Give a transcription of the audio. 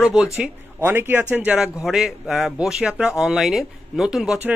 বলছি, অনেকেই আছেন যারা ঘরে বসে আপনারা অনলাইনে নতুন বছরের।